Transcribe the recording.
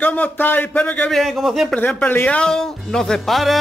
¿Cómo estáis? Espero que bien, como siempre, siempre liado, no se para.